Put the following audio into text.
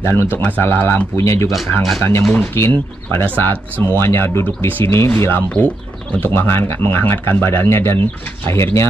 Dan untuk masalah lampunya juga kehangatannya mungkin pada saat semuanya duduk di sini di lampu untuk menghangatkan badannya, dan akhirnya.